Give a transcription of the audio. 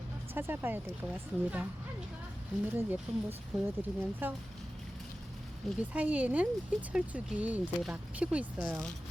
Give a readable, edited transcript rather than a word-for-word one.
찾아봐야 될 것 같습니다. 오늘은 예쁜 모습 보여드리면서 여기 사이에는 흰철쭉이 이제 막 피고 있어요.